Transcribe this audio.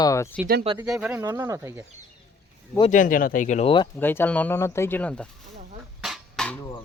Season પતી જાય ફરી નાનો નાનો થઈ જાય. બહુ જન જનો થઈ ગયેલો. હવે ગઈ સાલ નાનો નાનો થઈ ગયેલો ને.